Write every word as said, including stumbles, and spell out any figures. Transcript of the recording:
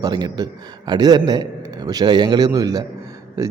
പറഞ്ഞിട്ട് അടി തന്നെ, പക്ഷേ കയ്യാങ്കളിയൊന്നുമില്ല.